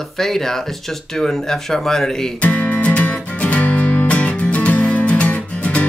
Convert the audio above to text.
The fade out, it's just doing F sharp minor to E.